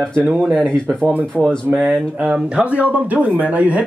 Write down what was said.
Afternoon, and he's performing for us, man. How's the album doing, man? Are you happy?